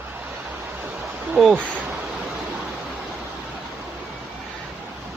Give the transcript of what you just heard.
Of.